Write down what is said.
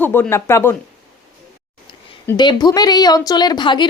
বন্যাপ্রবণ। দেবভূমির এই অঞ্চলের।